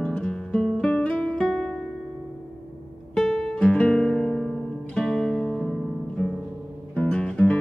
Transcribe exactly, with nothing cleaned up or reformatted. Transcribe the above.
(no speech)